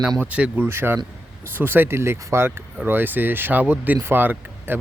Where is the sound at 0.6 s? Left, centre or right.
Right.